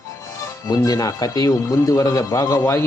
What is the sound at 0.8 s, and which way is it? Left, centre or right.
A man's voice, left.